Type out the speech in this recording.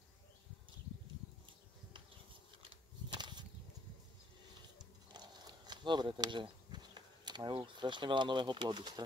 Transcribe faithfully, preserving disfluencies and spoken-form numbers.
Dobre, takže majú strašne veľa nového plodu.